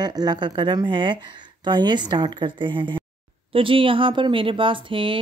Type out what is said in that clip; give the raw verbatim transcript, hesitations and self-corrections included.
अल्लाह का करम है। तो आइए स्टार्ट करते हैं। तो जी यहाँ पर मेरे पास थे।